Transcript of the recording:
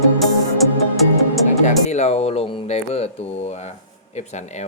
หลังจากที่เราลง driver ตัว Epson L